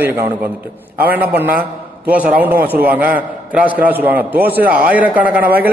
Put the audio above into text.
இருக்கும் அவனுக்கு வந்துட்டு. அவன் என்ன பண்ணான், தோசை ரவுண்டும் சுடுவாங்க, கிராஸ் கிராஸ் சுடுவாங்க. தோசை ஆயிரக்கணக்கான வகைகள்.